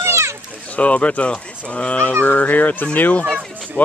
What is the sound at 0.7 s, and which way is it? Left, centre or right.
Speech, left.